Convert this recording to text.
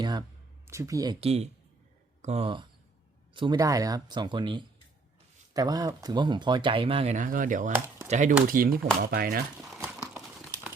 นะครับ ชื่อพี่เอกกี้ ก็ สู้ไม่ได้เลยครับสองคนนี้ แต่ว่าถือว่าผมพอใจมากเลยนะ ก็เดี๋ยวว่าจะให้ดูทีมที่ผมเอาไปนะ